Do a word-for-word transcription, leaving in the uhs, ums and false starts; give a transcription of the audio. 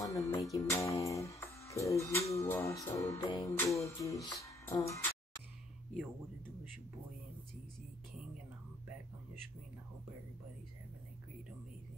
Wanna make you mad, cause you are so dang gorgeous. Uh. Yo, what it do? It's your boy M T Z King, and I'm back on your screen. I hope everybody's having a great, amazing